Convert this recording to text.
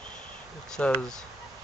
It says.